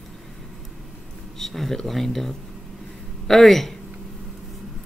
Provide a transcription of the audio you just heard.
Just have it lined up. Okay.